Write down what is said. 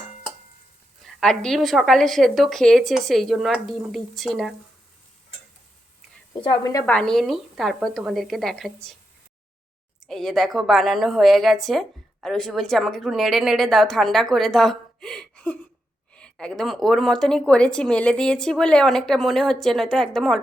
আর ডিম সকালে সেদ্ধ খেয়েছে, সেই জন্য আর ডিম দিচ্ছি না। তো চাউমিনটা বানিয়ে নিই, তারপর তোমাদেরকে দেখাচ্ছি। এই যে দেখো বানানো হয়ে গেছে। আর ঐশী বলছে আমাকে একটু নেড়ে নেড়ে দাও, ঠান্ডা করে দাও। একদম ওর মতনই করেছি, মেলে দিয়েছি বলে অনেকটা মনে হচ্ছে, নয়তো একদম অল্প।